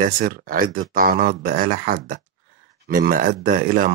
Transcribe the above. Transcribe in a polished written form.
ياسر عدة طعنات بآلة حادة، مما أدى إلى.